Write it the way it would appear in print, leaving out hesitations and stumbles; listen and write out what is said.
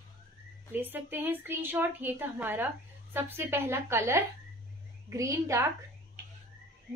ले सकते हैं स्क्रीनशॉट। ये था हमारा सबसे पहला colour green dark.